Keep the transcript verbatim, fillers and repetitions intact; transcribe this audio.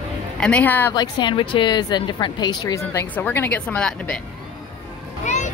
And they have like sandwiches and different pastries and things. So we're gonna get some of that in a bit.